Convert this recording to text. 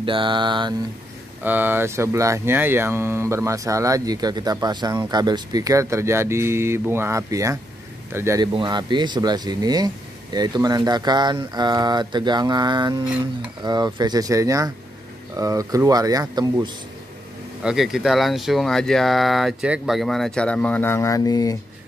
Dan sebelahnya yang bermasalah jika kita pasang kabel speaker terjadi bunga api ya. Terjadi bunga api sebelah sini, yaitu menandakan tegangan VCC-nya keluar ya, tembus. Oke, kita langsung aja cek bagaimana cara menangani.